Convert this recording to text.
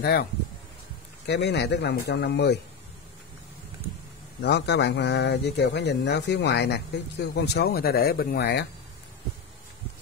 Thấy không? Cái mí này tức là 150. Đó, các bạn Duy Kiều phải nhìn ở phía ngoài nè, cái con số người ta để bên ngoài á.